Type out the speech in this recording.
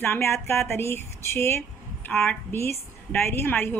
इस्लामियात का तारीख 6/8/20। डायरी हमारी।